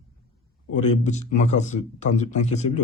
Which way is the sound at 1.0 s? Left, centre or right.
Centre.